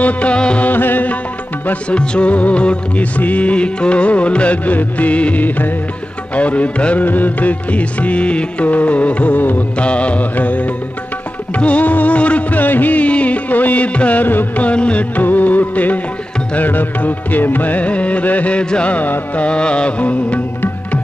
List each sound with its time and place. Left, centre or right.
0.0 s music: left
0.7 s music: left
1.7 s music: left
9.8 s music: left
14.6 s music: left
19.4 s music: left